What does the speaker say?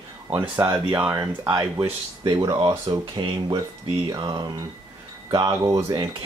on the side of the arms. I wish they would have also came with the goggles and